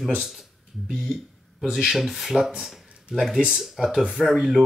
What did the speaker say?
Must be positioned flat like this at a very low.